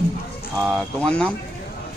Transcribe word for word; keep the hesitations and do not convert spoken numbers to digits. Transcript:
আর তোমার নাম?